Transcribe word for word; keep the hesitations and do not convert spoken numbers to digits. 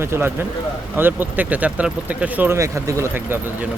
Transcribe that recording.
চলে আসবেন। আমাদের প্রত্যেকটা চারতলার প্রত্যেকটা শোরুমে খাদ্যগুলো থাকবে আপনাদের জন্য।